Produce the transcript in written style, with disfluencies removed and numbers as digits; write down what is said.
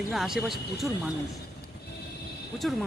আশেপাশে প্রচুর মানুষ, প্রচুর।